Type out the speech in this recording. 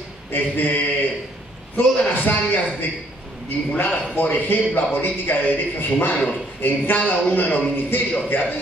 Todas las áreas vinculadas, por ejemplo, a política de derechos humanos en cada uno de los ministerios, que a